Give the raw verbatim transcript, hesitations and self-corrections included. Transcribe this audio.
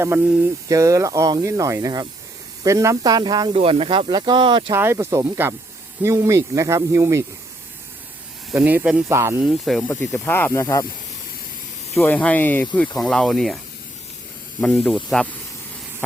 มันเจอละอองนิดหน่อยนะครับ เป็นน้ำตาลทางด่วนนะครับ แล้วก็ใช้ผสมกับฮิวมิกนะครับฮิวมิก ตัวนี้เป็นสารเสริมประสิทธิภาพนะครับ ช่วยให้พืชของเราเนี่ย มันดูดซับ